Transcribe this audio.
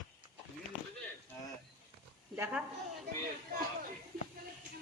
দেখা।